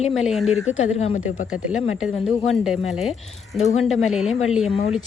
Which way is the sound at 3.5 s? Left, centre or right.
Left.